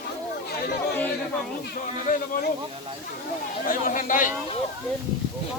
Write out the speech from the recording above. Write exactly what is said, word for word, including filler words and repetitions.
ได้แล้วบ่ลูก ไปบ่ทันได้.